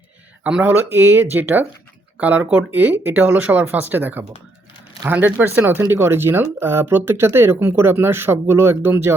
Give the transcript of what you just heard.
আমরা হলো এ যেটা কালার কোড এ, এটা হলো সবার ফার্স্টে দেখাবো। 100% অথেন্টিক অরিজিনাল। প্রত্যেকটাতে এরকম করে আপনার সবগুলো একদম যে।